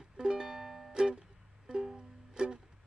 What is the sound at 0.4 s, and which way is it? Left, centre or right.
Music, centre.